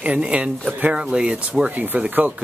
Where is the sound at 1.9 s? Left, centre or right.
Right.